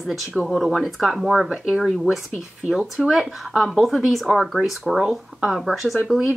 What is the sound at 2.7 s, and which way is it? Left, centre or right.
Speech, centre.